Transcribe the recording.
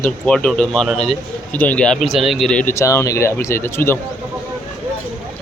Quality ఉంటుంది mall అనేది. చూద్దాం ఇంకా యాపిల్స్ అనేది ఇంకా రేట్లు చాలా ఉన్నాయి ఇక్కడ యాపిల్స్ అయితే చూద్దాం.